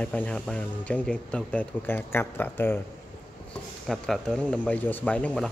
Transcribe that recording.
បញ្ហាបានអញ្ចឹងយើងត្រូវតែធ្វើការកាត់ត្រាក់ទ័រហ្នឹងដើម្បីយកស្បែកហ្នឹងមកដោះ។